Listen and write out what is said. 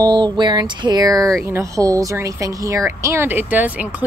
Wear and tear, you know, holes or anything here. And it does include